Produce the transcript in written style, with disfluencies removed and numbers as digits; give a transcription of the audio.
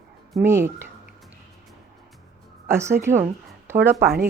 मीठ असं घेऊन थोडं पाणी.